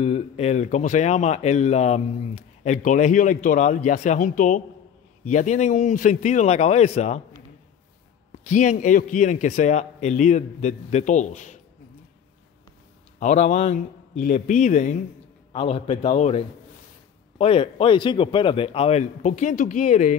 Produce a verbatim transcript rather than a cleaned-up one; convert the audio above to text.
el ¿cómo se llama? El, um, el colegio electoral ya se juntó y ya tienen un sentido en la cabeza quién ellos quieren que sea el líder de, de todos. Ahora van y le piden a los espectadores: "Oye, oye, chicos, espérate, a ver, ¿por quién tú quieres?"